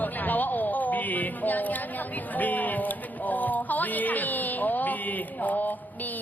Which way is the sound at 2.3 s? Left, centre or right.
Left.